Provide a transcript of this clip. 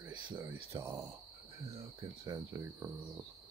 So he's tall, you know, concentric worlds.